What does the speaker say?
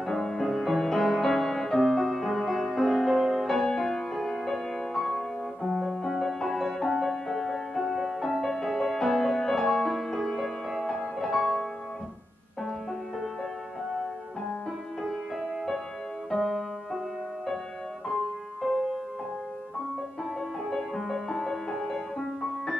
(no speech)